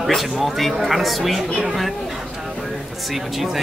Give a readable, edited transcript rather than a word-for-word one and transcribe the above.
Rich and malty, kind of sweet a little bit. Let's see what you think.